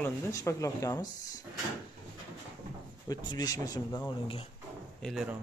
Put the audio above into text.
Olindi shpaklovkamiz 35 ming so'mdan olingan. Eleron.